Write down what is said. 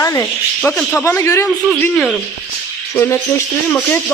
Yani bakın tabanı görüyor musunuz bilmiyorum. Şöyle netleştirelim. Bakın hep.